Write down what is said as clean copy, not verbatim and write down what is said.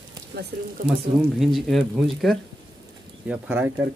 Mushroom भूंज कर या फ्राई कर।